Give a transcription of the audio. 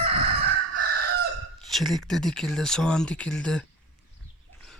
Çilek de dikildi, soğan dikildi.